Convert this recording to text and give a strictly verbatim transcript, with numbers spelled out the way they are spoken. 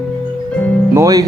நோய்கள்.